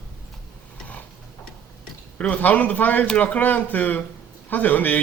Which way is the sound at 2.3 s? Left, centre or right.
Left.